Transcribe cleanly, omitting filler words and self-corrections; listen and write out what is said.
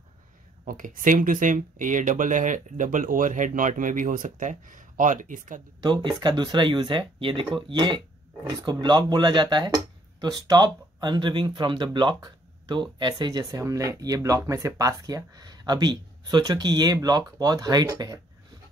Okay, same to same ये double overhead not में भी हो सकता है। और इसका दूसरा यूज़ है, ये देखो, ये जिसको ब्लॉक बोला जाता है, तो stop unravelling from the block. तो ऐसे ही जैसे हमने ये ब्लॉक में से पास किया, अभी सोचो कि ये ब्लॉक बहुत हाइट पे है।